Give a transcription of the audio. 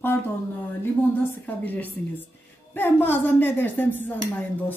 Pardon, limon da sıkabilirsiniz. Ben bazen ne dersem siz anlayın dostlar.